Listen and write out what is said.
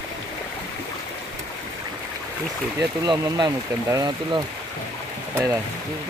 Tub Xwm thiab Tub Lauj maj maj mus kawm ntawv no Tub Lauj. Pais lawm, Tub